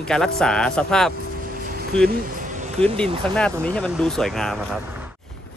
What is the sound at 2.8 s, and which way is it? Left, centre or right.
Speech, centre.